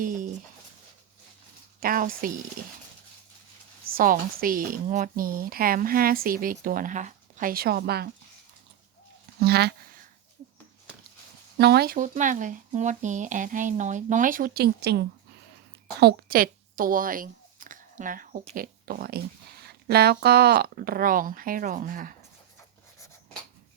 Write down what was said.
94 24งวดนี้แถม54ไปอีกตัวนะคะ ใครชอบบ้าง นะคะ น้อยชุดมากเลย งวดนี้แอดให้น้อย น้อยชุดจริงๆ6-7ตัวเอง นะ6-7ตัวเอง แล้วก็รองให้รองนะคะ